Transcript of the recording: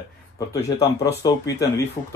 Protože tam prostoupí ten výfuk.